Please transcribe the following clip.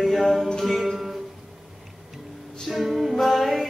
ยังคิด ฉันไหม